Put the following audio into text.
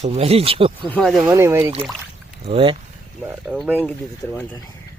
તું મરી ગયો. આજે મને મારી ગયો. હવે? બેન કીધું તો વાંધો નહીં.